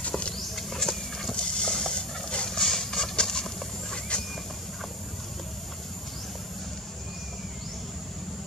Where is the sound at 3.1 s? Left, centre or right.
Left.